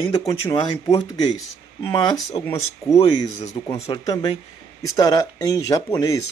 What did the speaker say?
Ainda continuar em português, mas algumas coisas do console também estará em japonês.